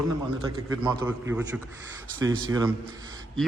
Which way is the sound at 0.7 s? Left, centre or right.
Centre.